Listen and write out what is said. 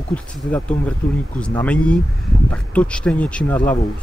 Pokud chcete dát tomu vrtulníku znamení, tak točte něčím nad hlavou.